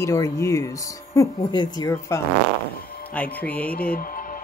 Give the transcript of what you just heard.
Or use with your phone. I created.